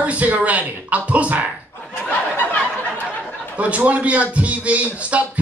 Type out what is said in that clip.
Cursing already. A pussy. Don't you want to be on TV? Stop.